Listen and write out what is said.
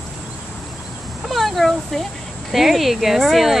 Come on, girl, sit. There you go, Celia.